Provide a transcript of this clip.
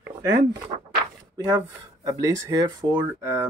And we have a place here for